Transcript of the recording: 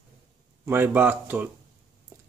My Battle.